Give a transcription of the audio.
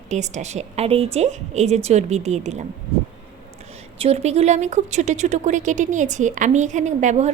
Test আসে। আর এই যে চর্বি দিয়ে দিলাম। চর্বিগুলো আমি খুব ছোট ছোট করে কেটে নিয়েছি। আমি এখানে ব্যবহার